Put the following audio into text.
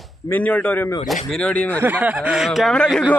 Mini auditorium में हो रही है। मिनी ऑडिटोरियम में हो रही है। कैमरा क्यों?